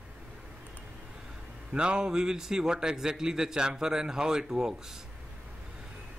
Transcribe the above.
Now we will see what exactly the chamfer and how it works.